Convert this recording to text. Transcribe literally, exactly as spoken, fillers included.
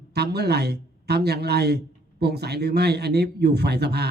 ทำเมื่อไหร่ทำอย่างไรโปร่งใสหรือไม่ อันนี้อยู่ฝ่ายสภา